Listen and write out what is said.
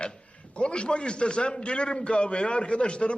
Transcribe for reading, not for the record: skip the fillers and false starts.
Konuşmak istesem gelirim kahveye, arkadaşlarım.